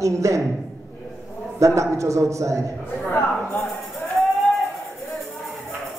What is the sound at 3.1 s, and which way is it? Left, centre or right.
Speech, left.